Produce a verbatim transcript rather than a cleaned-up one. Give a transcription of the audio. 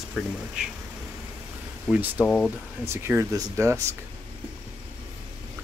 Pretty much. We installed and secured this desk.